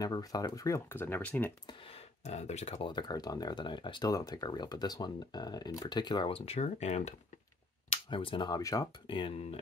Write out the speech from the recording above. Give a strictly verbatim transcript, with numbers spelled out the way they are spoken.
Never thought it was real because I'd never seen it. Uh, there's a couple other cards on there that I, I still don't think are real, but this one uh, in particular I wasn't sure, and I was in a hobby shop in